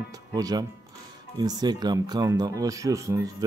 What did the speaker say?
Hocam Instagram kanalından ulaşıyorsunuz.